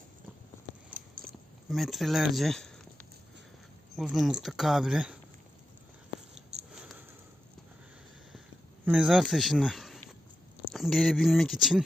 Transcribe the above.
Metrelerce uzunlukta kabri. Mezar taşına gelebilmek için.